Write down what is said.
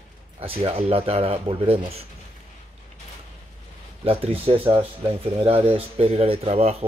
Hacia Allah Ta'ala volveremos. Las tristezas, las enfermedades, pérdida de trabajo,